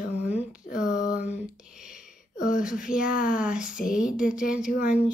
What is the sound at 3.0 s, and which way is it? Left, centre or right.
Speech, left.